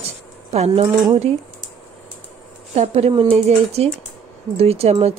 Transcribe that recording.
ପାନମହୁରି। ତାପରେ ମୁଁ ନେଇଯାଇଛି 2 ଚାମଚ।